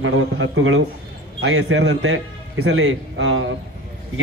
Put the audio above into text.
ಮಾಡುವಂತಹ ಹಕ್ಕುಗಳು ಹಾಗೆ ಸೇರಿದಂತೆ ಈ ಸಲ.